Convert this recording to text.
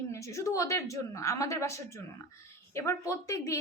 নিয়ে আসি, শুধু ওদের জন্য, আমাদের বাসার জন্য না। এবার প্রত্যেক দিন।